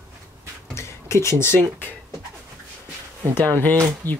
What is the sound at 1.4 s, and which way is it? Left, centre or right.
Speech, left.